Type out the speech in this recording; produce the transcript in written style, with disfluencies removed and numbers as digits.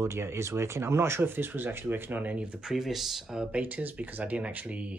Audio is working. I'm not sure if this was actually working on any of the previous betas because I didn't actually